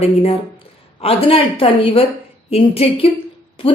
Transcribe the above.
தொடங்கினார். அதனால் தான் இவர் இன்றைக்கும்.